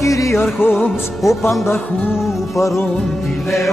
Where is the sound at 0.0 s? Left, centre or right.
Left.